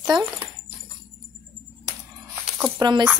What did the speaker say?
Compramos